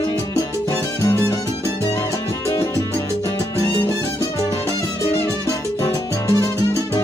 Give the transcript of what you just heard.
(no speech)